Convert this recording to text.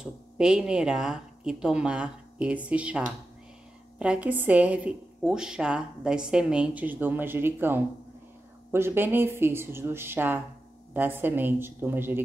Peneirar e tomar esse chá. Para que serve o chá das sementes do manjericão? Os benefícios do chá da semente do manjericão.